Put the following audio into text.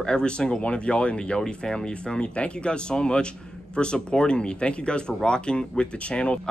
Every single one of y'all in the Yoti family, you feel me? Thank you guys so much for supporting me. Thank you guys for rocking with the channel.